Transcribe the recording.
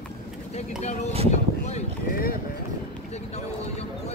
Taking down all the young boys. Yeah, man. Taking down all the young boys.